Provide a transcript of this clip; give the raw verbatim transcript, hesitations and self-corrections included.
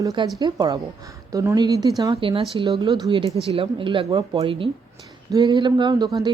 ওগুলোকে আজকে পরাবো। তো ননি ঋদ্ধির জামা কেনা ছিল, ওগুলো ধুয়ে রেখেছিলাম, এগুলো একবারও পরিনি, ধুয়ে রেখেছিলাম কারণ দোকান থেকে।